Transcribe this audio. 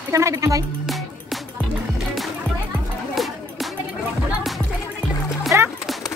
Ito na kay Tanggoy. Tara!